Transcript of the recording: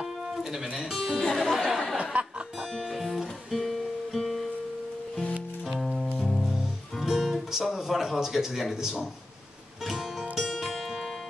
In a minute. Sometimes I find it hard to get to the end of this one.